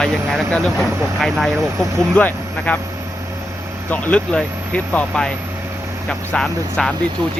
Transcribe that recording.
ยังไงแล้วก็เรื่องของระบบภายในระบบควบคุมด้วยนะครับ เจาะลึกเลยคลิปต่อไป กับ 313 D2